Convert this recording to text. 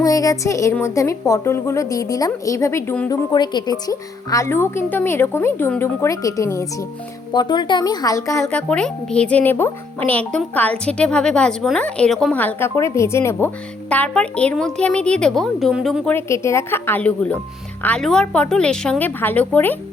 হয়ে গেছে, এর মধ্যে আমি পটলগুলো দিয়ে দিলাম। এইভাবে ডুমডুম করে কেটেছি। আলুও কিন্তু আমি এরকমই ডুমডুম করে কেটে নিয়েছি। পটলটা আমি হালকা হালকা করে ভেজে নেব, মানে একদম কালছেটেভাবে ভাজবো না, এরকম হালকা করে ভেজে নেব। তারপর এর মধ্যে আমি দিয়ে দেবো ডুমডুম করে কেটে রাখা আলুগুলো। আলু আর পটল এর সঙ্গে ভালো করে